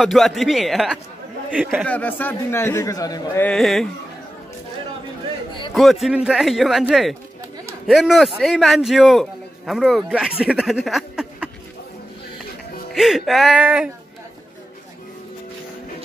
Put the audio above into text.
अदुवा तिमी? 7 दिन आइदिएको छ। ए को चिनिन्छ यो मान्छे? हेर्नुहोस्, यही मान्छे हो हाम्रो ग्लासे दाजु। ए।